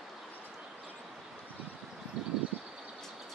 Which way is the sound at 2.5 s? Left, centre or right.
Right.